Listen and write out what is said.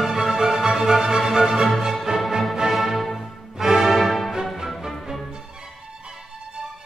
(no speech)